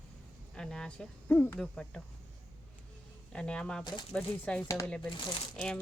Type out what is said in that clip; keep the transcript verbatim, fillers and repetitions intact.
અને આ છે દુપટ્ટો. અને આમાં આપણે બધી સાઇઝ અવેલેબલ છે, એમ.